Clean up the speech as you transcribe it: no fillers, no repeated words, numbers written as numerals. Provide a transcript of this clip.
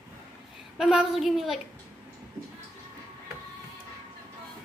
My mom's looking at me like.